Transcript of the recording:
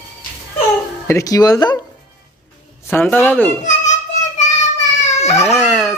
এটা কি বলতো? সান্টা দাদু। হ্যাঁ।